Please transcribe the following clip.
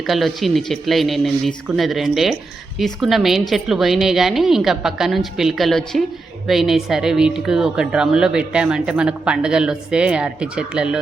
పిలకలు వచ్చి ఇన్ని చెట్లు అయినాయి. నేను తీసుకున్నది రెండే తీసుకున్న మెయిన్ చెట్లు పోయినాయి, కానీ ఇంకా పక్క నుంచి పిలకలు వచ్చి పోయినాయి. సరే వీటికి ఒక డ్రమ్లో పెట్టామంటే మనకు పండుగలు వస్తే అరటి చెట్లలో.